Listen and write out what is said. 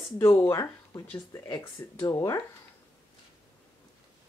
Door, which is the exit door.